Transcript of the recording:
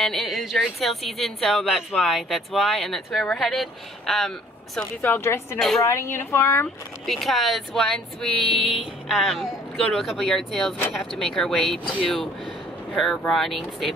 And it is yard sale season, so that's why, and that's where we're headed. Sophie's all dressed in a riding uniform because once we go to a couple yard sales, we have to make our way to her riding stable.